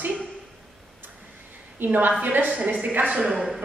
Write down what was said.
Sí. Innovaciones, en este caso lo